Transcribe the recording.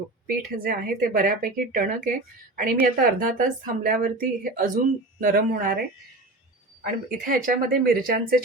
पीठ जे आहे ते बऱ्यापैकी टणक आहे आणि मी आता अर्धा तास थांबल्यावरती हे अजून नरम होणार आहे. आणि इथे ह्याच्यामध्ये मिरच्यांचे.